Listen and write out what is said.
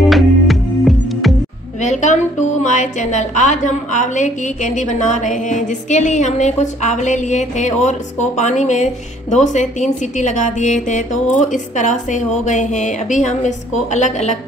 Welcome to my channel. आज हम आंवले की कैंडी बना रहे हैं, जिसके लिए हमने कुछ आंवले लिए थे और उसको पानी में 2 से 3 सीटी लगा दिए थे, तो वो इस तरह से हो गए हैं। अभी हम इसको अलग अलग